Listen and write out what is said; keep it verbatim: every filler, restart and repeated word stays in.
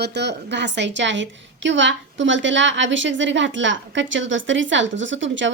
घासायचे आहेत किंवा तुम्हाला त्याला अभिषेक जरी घातला कच्च्या दुधाचा तरी चालतो, जसं तुमच्या.